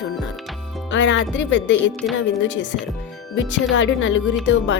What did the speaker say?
ఉన్నారు. ఆ రాత్రి పెద్ద ఎత్తున విందు చేశారు. బిచ్చగాడు నలుగురితో.